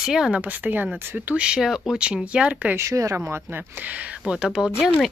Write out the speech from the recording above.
Она постоянно цветущая, очень яркая, еще и ароматная. Вот, обалденный.